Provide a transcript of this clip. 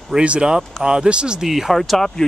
Raise it up. This is the hardtop.